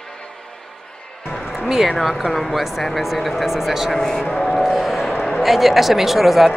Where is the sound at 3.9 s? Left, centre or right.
Centre.